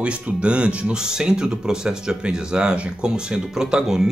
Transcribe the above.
O estudante no centro do processo de aprendizagem como sendo protagonista.